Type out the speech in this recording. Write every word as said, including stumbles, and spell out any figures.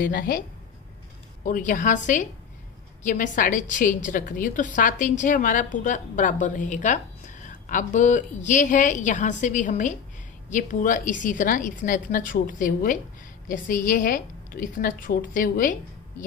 लेना है। और यहाँ से ये मैं साढ़े छः इंच रख रही हूँ, तो सात इंच है हमारा पूरा बराबर रहेगा। अब ये है, यहाँ से भी हमें ये पूरा इसी तरह इतना इतना छोड़ते हुए, जैसे ये है तो इतना छोड़ते हुए।